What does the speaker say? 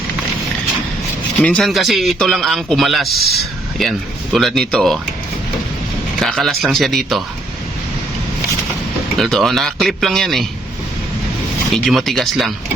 Minsan kasi ito lang ang kumalas. Yan, tulad nito oh. Kakalas lang siya dito. Ito oh, naka-clip lang yan eh. Medyo matigas lang.